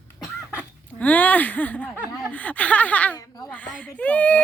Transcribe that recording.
เขาว่าไอเป็นปอบ